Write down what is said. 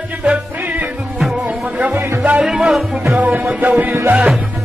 چې به پرېږدو، مه کوئ زاري، مه کوڅو، مه کوئ زاري.